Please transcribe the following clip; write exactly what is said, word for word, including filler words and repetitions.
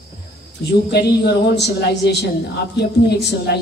You carry your own civilization, आपकी अपनी एक सिविलाइजेशन।